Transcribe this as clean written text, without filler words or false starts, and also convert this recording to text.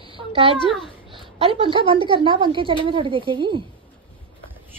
काजू, अरे पंखा बंद करना, पंखे चले में थोड़ी देखेगी।